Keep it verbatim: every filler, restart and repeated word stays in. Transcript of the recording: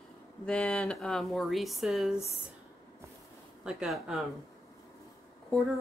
Then uh, Maurice's, like a um, quarter.